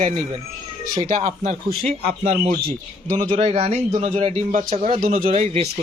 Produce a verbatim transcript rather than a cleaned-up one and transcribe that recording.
নেবেন, সেটা আপনার খুশি, আপনার মর্জি। দোনো জোড়াই রানিং, দোনো জোড়াই ডিম বাচ্চা করা, দোনো জোড়াই রেস।